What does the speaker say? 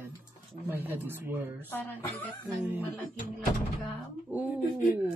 My head is worse. Parang kagat ng malaking langgam. Ooh.